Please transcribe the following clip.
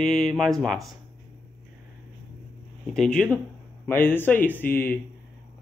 Mais massa. Entendido? Mas é isso aí, se